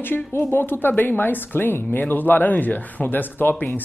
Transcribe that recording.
O Ubuntu tá bem mais clean, menos laranja. O desktop em